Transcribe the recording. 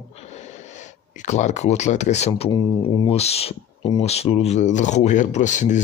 E claro que o Atlético é sempre um osso duro de roer, por assim dizer.